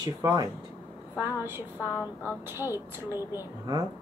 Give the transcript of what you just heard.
She find? Finally, she found a cave to live in.